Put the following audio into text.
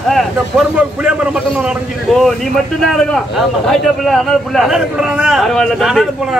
இந்த பொறும்போக்கு புளியமரம் மட்டும் தான் நடந்துருக்கு. ஓ, நீ மட்டும் தான் இருக்கும். ஆமா, தாய்ட்டா புள்ள, அனாதை புள்ள. அனாதை புள்ளானே. பரவாயில்ல தம்பி. அனாதை புள்ள.